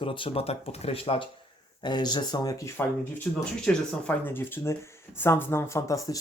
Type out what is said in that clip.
Trzeba tak podkreślać, że są jakieś fajne dziewczyny. Oczywiście, że są fajne dziewczyny. Sam znam fantastyczne.